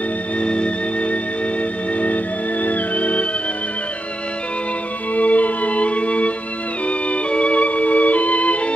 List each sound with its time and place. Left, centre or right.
0.4 s music: left
2.0 s music: left
5.1 s music: left